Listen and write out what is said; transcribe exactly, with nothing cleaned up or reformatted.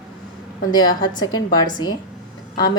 ಒಂದು ಹತ್ತು ಸೆಕೆಂಡ್ ಬಾಡಿಸಿ. ಆಮೇಲೆ.